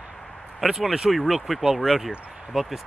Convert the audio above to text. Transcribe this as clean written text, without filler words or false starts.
I just want to show you real quick while we're out here about this